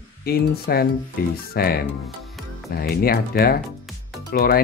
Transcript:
Incense Design. Nah, ini ada flora.